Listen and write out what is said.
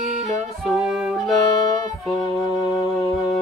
لا سول لا فا.